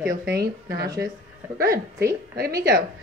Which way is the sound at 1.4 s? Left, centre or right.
Centre.